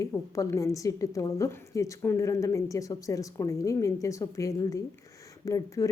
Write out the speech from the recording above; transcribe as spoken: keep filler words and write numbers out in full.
ಉಪ್ಪಲ್ಲಿ ನೆನೆಸಿಟ್ಟು ತೊಳೆದು ಹೆಚ್ಕೊಂಡಿರೋಂಥ ಮೆಂತ್ಯ ಸೊಪ್ಪು ಸೇರಿಸ್ಕೊಂಡಿದ್ದೀನಿ. ಮೆಂತ್ಯ ಸೊಪ್ಪು healthy, blood pure.